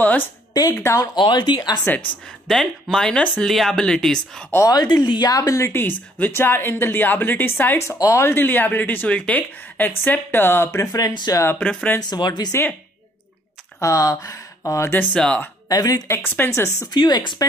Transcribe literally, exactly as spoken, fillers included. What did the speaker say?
First, take down all the assets, then minus liabilities. All the liabilities which are in the liability sides, all the liabilities will take except uh, preference, uh, preference what we say, uh, uh, this uh, every expenses, few expenses.